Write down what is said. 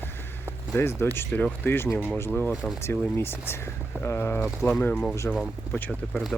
Десь до 4 тижнів, можливо, там цілий місяць. Плануємо вже вам почати передавати.